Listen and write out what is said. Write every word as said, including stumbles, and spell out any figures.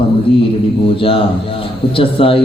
പന്തീരടി പൂജ. ഉച്ചസ്ഥായി.